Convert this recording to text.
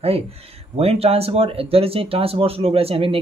है। When transverse, जसले चाहिँ ट्रान्सभर्स लोबलाई चाहिँ हामीले।